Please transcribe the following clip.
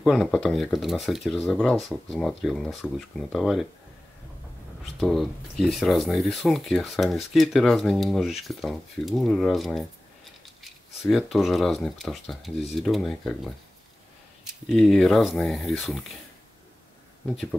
Прикольно, потом я когда на сайте разобрался, посмотрел на ссылочку на товаре, что есть разные рисунки, сами скейты разные немножечко, там фигуры разные, цвет тоже разный, потому что здесь зеленый как бы, и разные рисунки. Ну, типа.